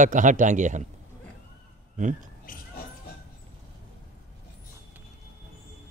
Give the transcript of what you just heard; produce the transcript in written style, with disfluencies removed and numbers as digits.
कहाँ टांगे हम?